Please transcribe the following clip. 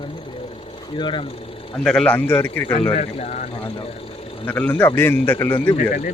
இதோட அந்த கல் அங்கே வரைக்கும் கல் வரைக்கும். அந்த கல் வந்து அப்படியே இந்த கல் வந்து இப்படி.